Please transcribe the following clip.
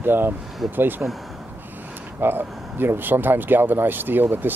Replacement. You know, sometimes galvanized steel, but this